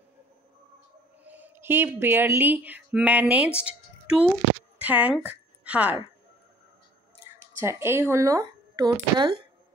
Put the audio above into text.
He barely managed to thank her. আচ্ছা, এই হলো টোটাল।